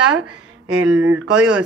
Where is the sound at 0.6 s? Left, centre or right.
Right.